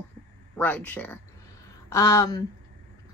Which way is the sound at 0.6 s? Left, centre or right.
Centre.